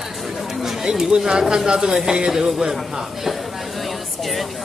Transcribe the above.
哎，你问他看到这个黑黑的会不会很怕？ Are you scared?